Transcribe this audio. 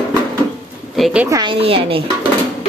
Thì cái khay như vậy nè.